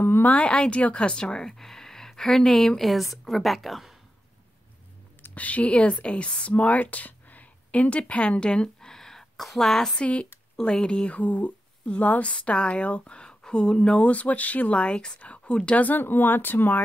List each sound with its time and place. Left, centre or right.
0.0 s a sound: left
0.3 s a woman's voice: left
2.8 s a woman's voice: centre
5.3 s speech: left
8.9 s a sound: centre
9.9 s speech: left
11.1 s speech: left
13.9 s speech: left
15.8 s speech: left